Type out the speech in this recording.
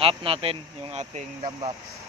Up natin yung ating dump box.